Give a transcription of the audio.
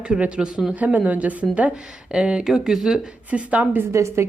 Retrosu'nun hemen öncesinde gökyüzü sistem bizi destekliyor.